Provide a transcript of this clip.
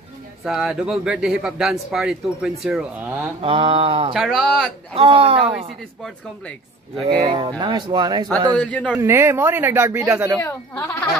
Sa Double Birthday Hip Hop Dance Party 2.0. Ah. Charot! Ato sa Mandaue City Sports Complex. Okay. Yeah, nice one, nice one. Ato Eleanor. Ne, mo ni nagdagbida sa do.